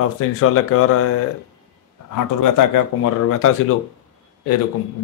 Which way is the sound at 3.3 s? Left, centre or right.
Left.